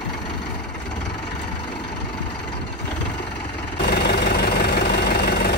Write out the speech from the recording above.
(no speech)